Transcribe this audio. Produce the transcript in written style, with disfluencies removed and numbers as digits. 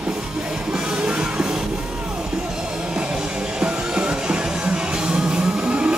(no speech)